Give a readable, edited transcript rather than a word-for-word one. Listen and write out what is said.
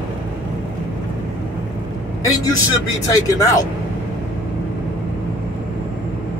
And you should be taken out.